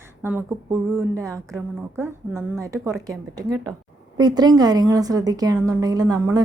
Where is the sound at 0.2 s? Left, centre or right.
Centre.